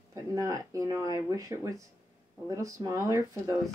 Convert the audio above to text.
But not, you know, I wish it was a little smaller for those.